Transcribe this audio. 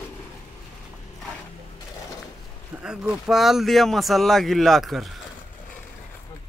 गोपाल दिया मसाला गिला कर।